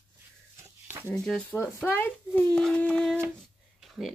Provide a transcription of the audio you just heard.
It just looks like this. And it